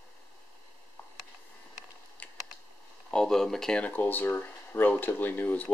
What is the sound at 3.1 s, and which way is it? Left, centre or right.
Speech, centre.